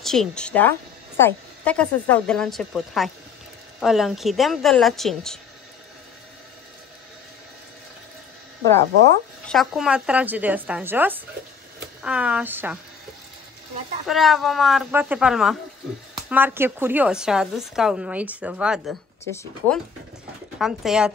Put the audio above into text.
5, da? Stai, stai ca să-ți dau de la început. Hai. Îl închidem, dă-l la 5. Bravo. Și acum trage de ăsta în jos. Așa. Bravo, Marc, bate palma. Marc e curios și a adus scaunul aici să vadă ce și cum. Am tăiat.